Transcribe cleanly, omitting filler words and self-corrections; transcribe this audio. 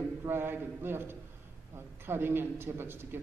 and drag and lift, cutting and tippets to get